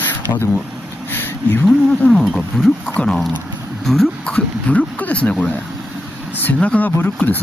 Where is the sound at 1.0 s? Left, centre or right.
Left.